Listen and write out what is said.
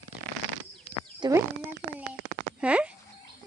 তুমি? হ্যাঁ।